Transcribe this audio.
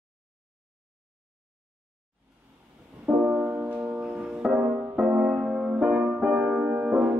(no speech)